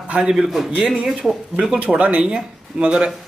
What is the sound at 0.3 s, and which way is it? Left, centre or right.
Speech, centre.